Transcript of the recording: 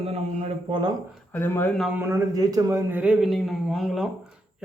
நம்ம முன்னாடி போகலாம். அதே மாதிரி நம்ம முன்னாடி ஜெயித்த மாதிரி நிறைய வின்னிங் நம்ம வாங்கலாம்.